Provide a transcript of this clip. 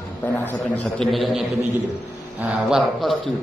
Penak sedeng-sedeng kaya ngeten iki lho. Nah, wal qasdu.